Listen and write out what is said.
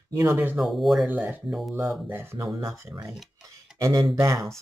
You know, there's no water left, no love left, no nothing, right? And then bound.